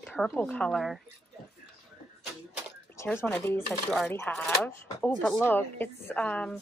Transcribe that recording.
Purple color. Here's one of these that you already have. Oh, but look, it's